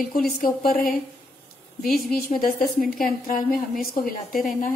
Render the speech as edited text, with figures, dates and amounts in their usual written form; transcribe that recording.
बिल्कुल इसके ऊपर रहे। बीच बीच में 10-10 मिनट के अंतराल में हमें इसको हिलाते रहना है।